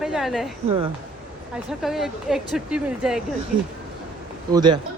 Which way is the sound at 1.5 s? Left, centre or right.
Centre.